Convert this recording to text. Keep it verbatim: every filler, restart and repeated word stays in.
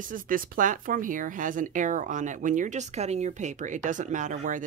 This is this platform here has an arrow on it. When you're just cutting your paper, it doesn't matter where